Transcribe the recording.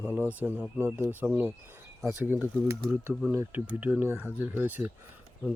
ভালো আছেন। আপনাদের সামনে আজকে কিন্তু খুবই গুরুত্বপূর্ণ একটি ভিডিও নিয়ে হাজির হয়েছে।